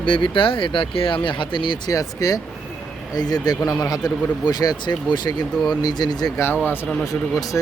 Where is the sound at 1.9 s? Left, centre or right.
Left.